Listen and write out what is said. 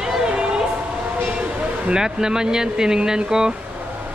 Lahat naman yan tiningnan ko.